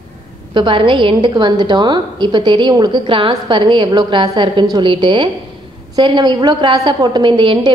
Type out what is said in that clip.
இப்போ பாருங்கள், எண்டுக்கு வந்துட்டோம். இப்போ தெரியும் உங்களுக்கு கிராஸ் பாருங்கள் எவ்வளோ கிராஸாக இருக்குன்னு சொல்லிட்டு. சரி, நம்ம இவ்வளோ கிராஸாக போட்டோமே, இந்த எண்டு.